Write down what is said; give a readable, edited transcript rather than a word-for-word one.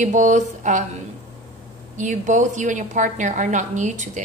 You and your partner are not new to this.